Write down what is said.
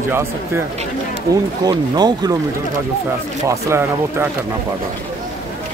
जा सकते हैं, उनको 9 किलोमीटर का जो फासला है ना, वो तय करना पड़ रहा है।